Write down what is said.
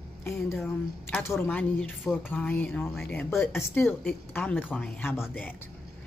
And I told him I needed it for a client and all like that. But still, I'm the client. How about that?